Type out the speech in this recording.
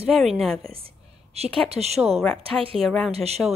Very nervous. She kept her shawl wrapped tightly around her shoulders.